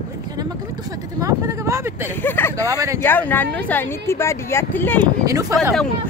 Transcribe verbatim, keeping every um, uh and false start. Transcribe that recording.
Kan amma akkamitti uffatte, maa uffata gabaabaa bitte? Gabaabaa. Yaa, naannoo isaaniitti baadiyyaatti illee Hin uffatamu.